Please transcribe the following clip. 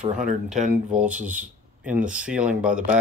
For 110 volts is in the ceiling by the back.